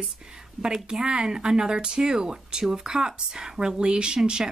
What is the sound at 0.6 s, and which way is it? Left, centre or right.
Speech, centre.